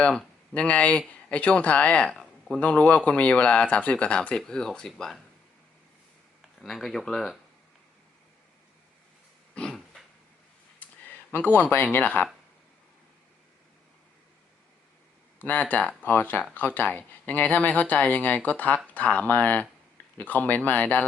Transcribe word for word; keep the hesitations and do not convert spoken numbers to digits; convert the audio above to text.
ม ยังไงไอ้ช่วงท้ายอ่ะ คุณต้องรู้ว่าคุณมีเวลา สามสิบ กับ สามสิบ ก็คือ หกสิบ วัน นั่นก็ยกเลิก มันก็วนไปอย่างนี้แหละครับ น่าจะพอจะเข้าใจ ยังไงถ้าไม่เข้าใจยังไงก็ทักถามมา หรือคอมเมนต์มาด้าน